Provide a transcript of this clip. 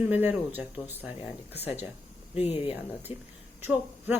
Olacak dostlar, yani kısaca dünyevi anlatayım. Çok rahat.